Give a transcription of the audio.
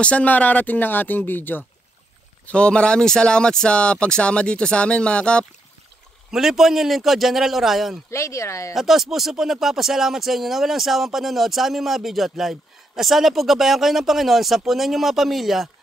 Saan mararating ng ating video. So maraming salamat sa pagsama dito sa amin, mga kap. Muli po inyong lingkod, General Orion. Lady Orion. At taos puso po nagpapasalamat sa inyo na walang sawang panonood sa aming mga video at live. Na sana po gabayan kayo ng Panginoon sa punan niyo mga pamilya.